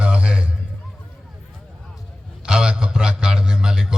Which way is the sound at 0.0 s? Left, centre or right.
Centre.